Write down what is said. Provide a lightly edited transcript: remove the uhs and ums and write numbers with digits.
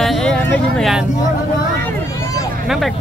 ไม่คิดเหมือนกัน แม่งแป